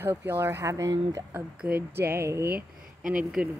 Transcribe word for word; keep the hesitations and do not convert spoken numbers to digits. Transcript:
Hope y'all are having a good day and a good